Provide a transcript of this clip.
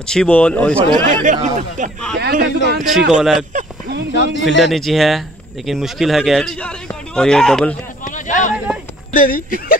अच्छी बॉल और इसको अच्छी बॉल है, फील्डर नीचे है लेकिन मुश्किल है कैच और ये डबल।